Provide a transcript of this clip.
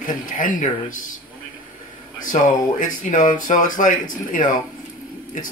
Contenders. So it's, you know, so it's like, it's, you know, it's